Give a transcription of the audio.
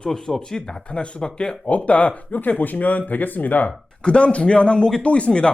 어쩔 수 없이 나타날 수밖에 없다. 이렇게 보시면 되겠습니다. 그 다음 중요한 항목이 또 있습니다.